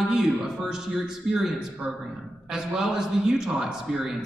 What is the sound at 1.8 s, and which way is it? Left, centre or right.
Speech, right.